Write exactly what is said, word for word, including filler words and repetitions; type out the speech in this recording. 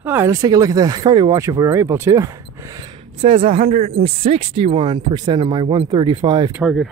All right, let's take a look at the CardioWatch if we were able to. It says a hundred sixty-one percent of my one thirty-five target.